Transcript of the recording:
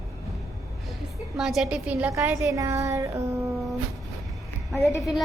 माझ्या टिफिनला काय देणार? माझ्या टिफिनला.